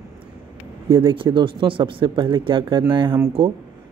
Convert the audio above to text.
ये देखिए दोस्तों, सबसे पहले क्या करना है हमको,